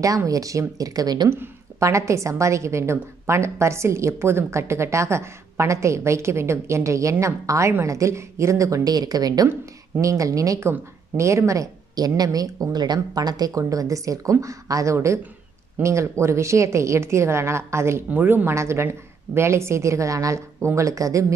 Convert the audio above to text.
விடாமுயற்சியும் இருக்க வேண்டும். பணத்தை சம்பாதிக்க வேண்டும், பர்சில் எப்போதும் கட்டுக்கட்டாக பணத்தை வைக்க வேண்டும் என்ற எண்ணம் ஆழ்மனதில் இருந்து கொண்டே இருக்க வேண்டும். நீங்கள் நினைக்கும் நேர்மறை எண்ணமே உங்களிடம் பணத்தை கொண்டு வந்து சேர்க்கும். அதோடு நீங்கள் ஒரு விஷயத்தை எடுத்தீர்களானால் அதில் முழு மனதுடன் வேலை செய்தீர்களானால் உங்களுக்கு அது.